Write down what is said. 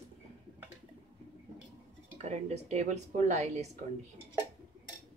ఒక 2 టేబుల్ స్పూన్ల ఆయిల్ వేసుకోండి.